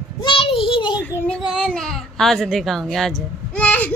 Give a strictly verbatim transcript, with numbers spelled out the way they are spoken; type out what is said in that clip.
मैं नहीं देखने। आज दिखाऊंगी आज।